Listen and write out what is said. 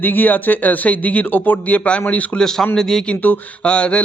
দিঘি আছে, সেই দিঘির ওপর দিয়ে প্রাইমারি স্কুলের সামনে দিয়েই কিন্তু রেল।